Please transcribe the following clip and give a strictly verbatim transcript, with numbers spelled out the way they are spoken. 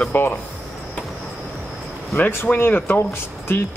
The bottom. Next we need a Torx T.